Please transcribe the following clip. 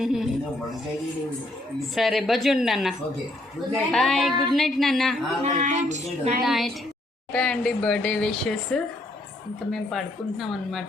సరే బజుండి నాన్న. Okay. Bye, good night నాన్న. గుడ్ నైట్ అండి. Birthday wishes. ఇంకా మేము పడుకుంటున్నాం అనమాట.